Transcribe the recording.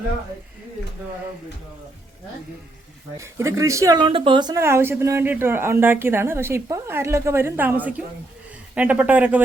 ഇത് കൃഷിയുള്ളതുകൊണ്ട് പേഴ്സണൽ ആവശ്യത്തിന് വേണ്ടിയിട്ട് ഉണ്ടാക്കിയതാണ്. പക്ഷേ ഇപ്പോൾ ആരിലൊക്കെ വരും, താമസിക്കും, വേണ്ടപ്പെട്ടവരൊക്കെ.